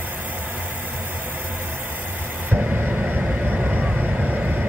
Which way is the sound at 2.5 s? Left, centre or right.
Right.